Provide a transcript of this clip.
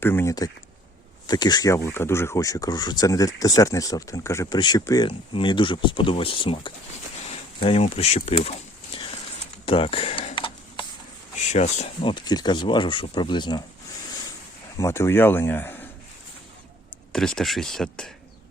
Мені такі ж яблука, дуже хочу. Я кажу, що це не десертний сорт. Він каже, прищепи, мені дуже сподобався смак. Я йому прищепив. Так. Зараз, ну, от кілька зважу, щоб приблизно мати уявлення. 360.